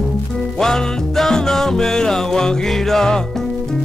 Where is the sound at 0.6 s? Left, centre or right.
Centre.